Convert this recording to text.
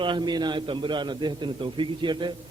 റഹീമീനായ തമ്പുരാൻ അദ്ദേഹത്തിന് തൗഫീഖ് ചെയ്യട്ടെ.